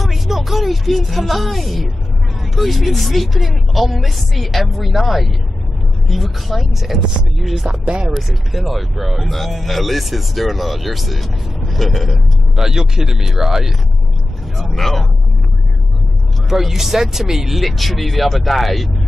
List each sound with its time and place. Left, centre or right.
0.0 s speech: centre
7.8 s speech: right
8.1 s speech: centre
12.5 s speech: centre
14.8 s speech: centre
16.4 s speech: centre
17.6 s speech: centre